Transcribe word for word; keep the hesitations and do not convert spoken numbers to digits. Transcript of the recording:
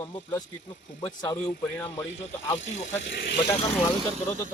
Combo plus કીટનું ખૂબ જ સારું એવું પરિણામ મળ્યું છે. તો આવતી વખત બટાકાનું વાવેતર કરો તો.